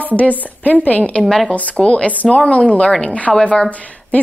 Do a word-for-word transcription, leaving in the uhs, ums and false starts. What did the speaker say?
This pimping in medical school is normally learning. However, these